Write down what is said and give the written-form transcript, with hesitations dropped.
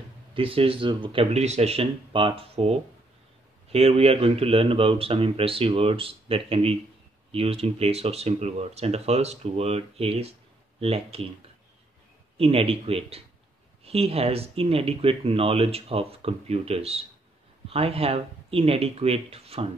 This is the vocabulary session part 4. Here we are going to learn about some impressive words that can be used in place of simple words. And the first word is lacking, inadequate. He has inadequate knowledge of computers. I have inadequate funds.